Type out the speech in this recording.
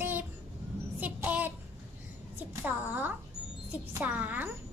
10 11 12 13.